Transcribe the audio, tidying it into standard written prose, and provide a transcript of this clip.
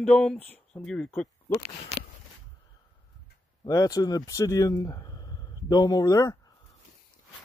Domes. Let me give you a quick look. That's an obsidian dome over there.